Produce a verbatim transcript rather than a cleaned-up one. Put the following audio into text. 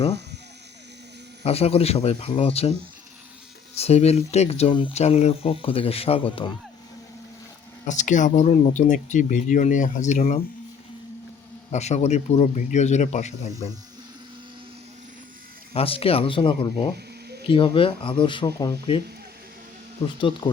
আশা করি সবাই ভালো আছেন। Civil take zone চ্যানেলের পক্ষ থেকে স্বাগতম। আজকে আবারও নতুন একটি ভিডিও নিয়ে হাজির হলাম। আশা করি পুরো ভিডিও জুড়ে পাশে থাকবেন। আজকে আলোচনা করব কিভাবে আদর্শ কংক্রিট প্রস্তুত।